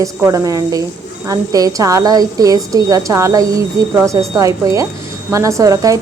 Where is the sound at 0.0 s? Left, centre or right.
Centre.